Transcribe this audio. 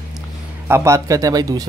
अब बात करते हैं भाई दूसरे।